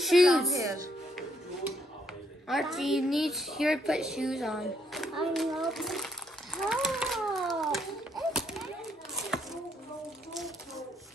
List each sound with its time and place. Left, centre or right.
0.0 s music: centre
2.4 s a woman's voice: centre
6.7 s a sound: centre